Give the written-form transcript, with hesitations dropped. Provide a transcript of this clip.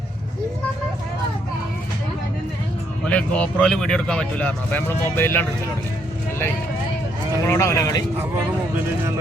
അതുപോലെ ഗോപ്രോയിൽ വീഡിയോ എടുക്കാൻ പറ്റില്ലായിരുന്നു. അപ്പോൾ നമ്മൾ മൊബൈലിലാണ് എടുക്കൽ തുടങ്ങി. അല്ല, നമ്മളോട് അവരെ കളി. മൊബൈൽ.